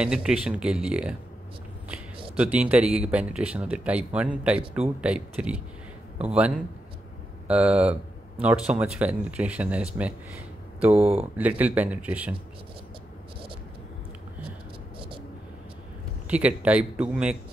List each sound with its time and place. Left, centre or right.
0.0 s speech: centre
2.3 s speech: centre
10.9 s speech: right
11.3 s speech: centre
16.3 s speech: centre